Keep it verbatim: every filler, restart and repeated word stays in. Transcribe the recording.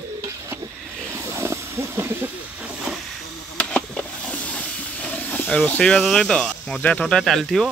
ରୋଷେଇବାସ ସହିତ ମଜା ଥଟ୍ଟା ଚାଲିଥିବ।